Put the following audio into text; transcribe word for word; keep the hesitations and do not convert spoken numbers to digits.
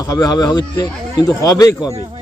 হবে হবে হচ্ছে, কিন্তু হবে কবে?